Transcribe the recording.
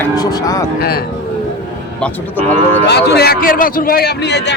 107? হ্যাঁ। বাছুরটা তো ভালোভাবে বাছুর একের বাছুর ভাই, আপনি এই।